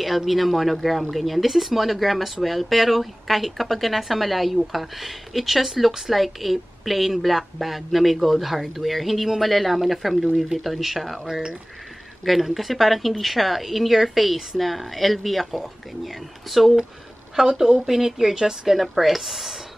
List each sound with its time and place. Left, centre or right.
0.3 s speech: centre
12.5 s speech: centre
17.5 s speech: centre
18.8 s speech: centre